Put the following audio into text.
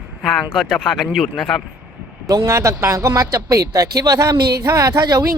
ทางก็จะพากันหยุดนะครับ โรงงานต่างๆก็มักจะปิด แต่คิดว่าถ้าจะวิ่ง